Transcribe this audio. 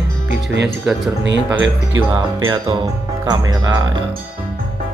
Videonya juga jernih, pakai video HP atau kamera ya.